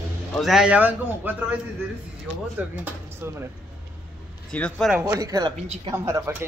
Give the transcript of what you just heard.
O sea, ya van como 4 veces, ¿eres idiota o qué? Esto de manera. Si no es parabólica la pinche cámara, ¿para qué?